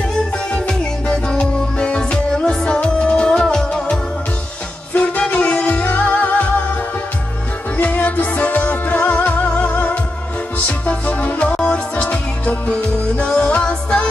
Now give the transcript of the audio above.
Divin de Dumnezeu lăsat. Flori de liliac mi-ai adus la prag și parfumul lor să știi că până astăzi.